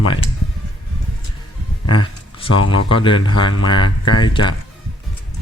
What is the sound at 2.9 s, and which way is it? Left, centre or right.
Speech, centre.